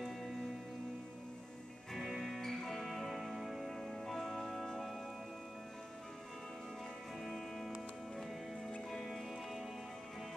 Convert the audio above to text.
(no speech)